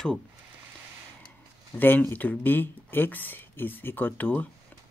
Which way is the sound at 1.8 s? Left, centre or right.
Left.